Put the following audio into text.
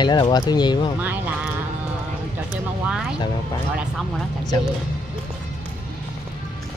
Đó là qua thiếu nhi đúng không? Mai là trò chơi ma quái. Là ma quái. Rồi là xong rồi đó. Xong rồi.